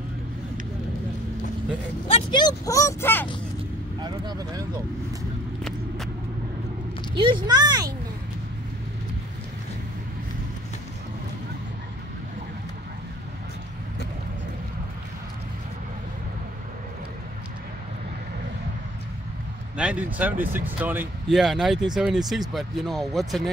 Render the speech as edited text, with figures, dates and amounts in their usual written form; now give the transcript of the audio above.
Let's do pull test. I don't have a handle. Use mine. 1976, Tony. Yeah, 1976, but you know, what's the name?